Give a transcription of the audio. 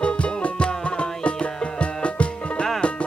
ঘুমাইয়া।